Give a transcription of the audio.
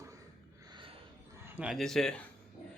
આજે છે.